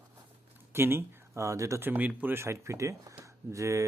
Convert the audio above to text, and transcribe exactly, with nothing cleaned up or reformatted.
কিনি, যেটা হচ্ছে মিরপুরে ষাট ফিটে যে।